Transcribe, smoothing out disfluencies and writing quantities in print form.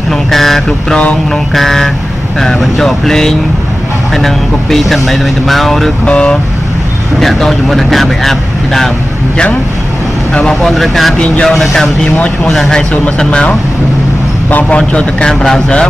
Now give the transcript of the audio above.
ក្នុងការគ្រប់គ្រងក្នុងការបញ្ចូលភ្លេងហើយនិង copy ទិន្នន័យទៅវិញទៅមកឬក៏តាក់ទងជាមួយនឹងការ backup ជាដើម។អញ្ចឹងបងប្អូនត្រូវការទាញយកនៅកម្មវិធីមួយឈ្មោះថា HiSuite មកសិនមកបងប្អូនចូលទៅកាន់ browser។